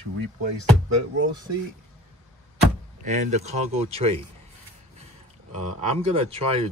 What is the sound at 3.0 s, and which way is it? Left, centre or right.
Speech, centre.